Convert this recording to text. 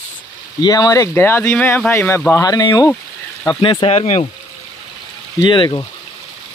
ये हमारे गया जी में है भाई, मैं बाहर नहीं हूँ, अपने शहर में हूँ। ये देखो।